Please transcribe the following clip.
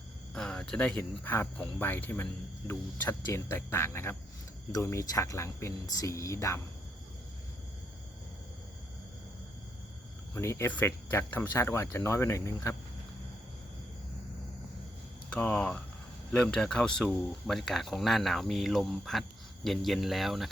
จะได้เห็นภาพของใบที่มันดูชัดเจนแตกต่างนะครับ โดยมีฉากหลังเป็นสีดำ วันนี้เอฟเฟกต์จากธรรมชาติก็อาจจะน้อยไปหน่อยนึงครับ ก็เริ่มจะเข้าสู่บรรยากาศของหน้าหนาวมีลมพัดเย็นๆแล้วนะ